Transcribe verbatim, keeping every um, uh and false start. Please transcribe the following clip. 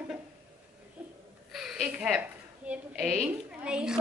Ik heb één. negen.